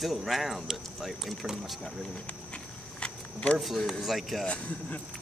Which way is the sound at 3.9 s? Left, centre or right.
Centre.